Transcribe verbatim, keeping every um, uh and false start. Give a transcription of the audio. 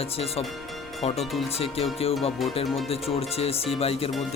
আছে, সব ফটো তুলছে কেউ কেউ বা বোটের মধ্যে চড়ছে, সি বাইকের মধ্যে।